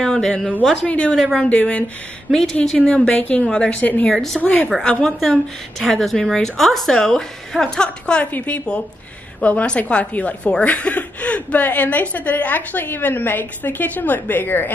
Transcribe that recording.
And watch me do whatever I'm doing, me teaching them baking while they're sitting here, just whatever. I want them to have those memories. Also, I've talked to quite a few people. Well, when I say quite a few, like 4. And they said that it actually even makes the kitchen look bigger.